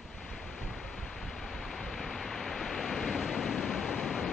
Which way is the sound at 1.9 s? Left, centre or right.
Centre.